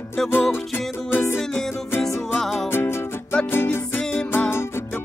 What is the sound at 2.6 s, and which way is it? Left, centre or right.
Music, left.